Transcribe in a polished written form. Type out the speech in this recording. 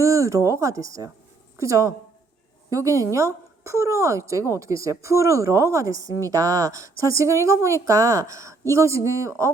푸르러가 됐어요. 그죠? 여기는요, 푸르어 있죠. 이건 어떻게 했어요? 푸르러가 됐습니다. 자, 지금 이거 보니까 이거 지금